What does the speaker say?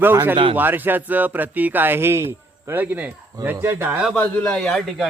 वैभवशाली वारशाचं प्रतीक आहे. कळलं की नाही? याच्या डाव्या बाजूला या ठिकाणी.